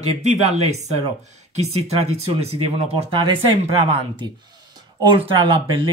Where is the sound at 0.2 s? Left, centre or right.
Right.